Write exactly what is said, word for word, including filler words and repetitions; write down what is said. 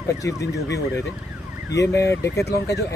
पच्चीस दिन जो भी हो रहे थे। ये मैं डेकेथलॉन का जो।